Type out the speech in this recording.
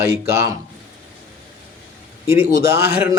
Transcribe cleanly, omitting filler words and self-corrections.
വായിക്കാം. ഇനി ഉദാഹരണം.